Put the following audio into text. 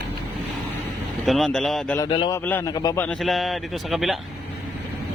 Ito naman, dalawa, dalawa, dalawa pala. Nakababa na sila dito sa kabila.